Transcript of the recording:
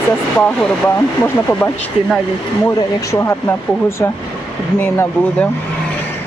З пагорба. Можна побачити навіть море, якщо гарна погожа днина буде.